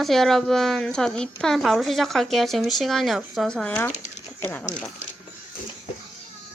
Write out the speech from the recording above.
안녕하세요 여러분. 저 2편 바로 시작할게요. 지금 시간이 없어서요. 밖에 나간다.